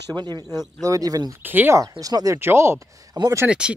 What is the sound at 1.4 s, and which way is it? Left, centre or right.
Speech, right.